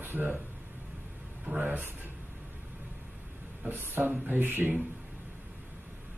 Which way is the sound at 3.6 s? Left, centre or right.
Right.